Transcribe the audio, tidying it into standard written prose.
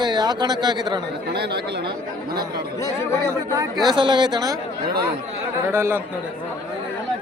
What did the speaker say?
ಯಾವ ಕಣಕ್ಕೆ ಹಾಕಿದ್ರಣ್ಣ? ಕಣ ಏನು ಹಾಕಿಲ್ಲ ಅಣ್ಣ, ಮನೆ ಹತ್ರ ಆಡ್ದು. ಏಸಲ್ಲಾಗೈತಣ್ಣ? ಎರಡಲ್ಲ. ಎರಡಲ್ಲ ಅಂತ ನೋಡಿ.